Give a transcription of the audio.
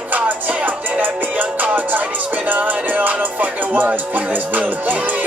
Cartier, I think that be Young Carter. Heard he spend 100 on a fucking watch. That's filthy.